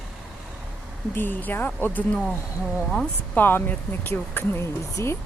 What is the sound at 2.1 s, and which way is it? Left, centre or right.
Speech, centre.